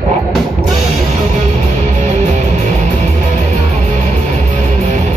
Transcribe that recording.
(no speech)